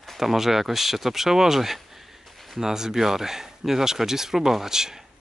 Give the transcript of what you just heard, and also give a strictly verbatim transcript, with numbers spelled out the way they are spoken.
To może jakoś się to przełoży na zbiory. Nie zaszkodzi spróbować.